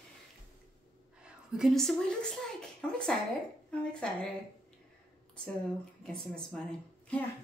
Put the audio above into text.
We're gonna see what it looks like. I'm excited. I'm excited. So you can see me smiling. Yeah.